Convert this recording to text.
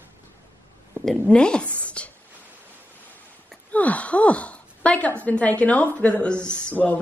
Nest. Oh. Makeup's been taken off because it was, well,